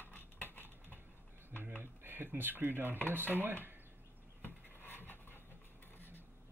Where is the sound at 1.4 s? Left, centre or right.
Right.